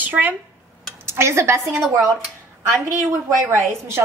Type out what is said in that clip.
Shrimp is the best thing in the world. I'm gonna eat it with white rice. Michelle.